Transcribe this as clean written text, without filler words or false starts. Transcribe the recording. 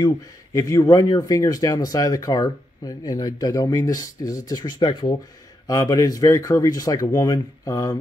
If you run your fingers down the side of the car, and I don't mean this is disrespectful, but it is very curvy, just like a woman.